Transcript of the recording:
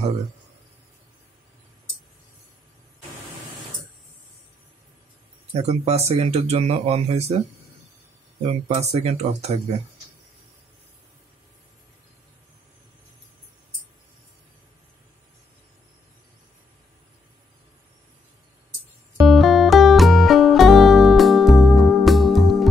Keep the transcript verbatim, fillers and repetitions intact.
হবে। এখন পাঁচ সেকেন্ডের জন্য অন হয়েছে এবং পাঁচ সেকেন্ড অফ থাকবে।